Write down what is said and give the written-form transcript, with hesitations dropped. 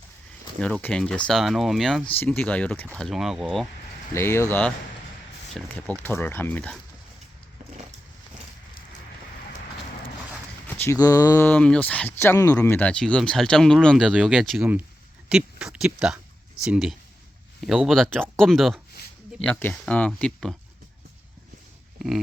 요렇게 이제 쌓아 놓으면 신디가 요렇게 파종하고 레이어가 저렇게 복토를 합니다. 지금 요 살짝 누릅니다. 지금 살짝 눌렀는데도 요게 지금 deep 깊다. 신디. 요거보다 조금 더 얇게, deep.